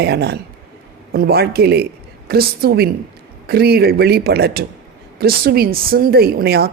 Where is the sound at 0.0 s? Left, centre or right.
Right.